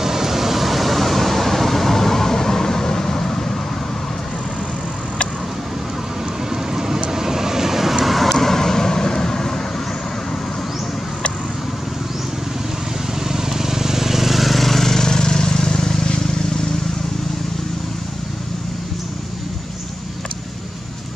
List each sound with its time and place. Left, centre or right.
0.0 s vehicle: centre
6.5 s vehicle: centre
13.3 s vehicle: centre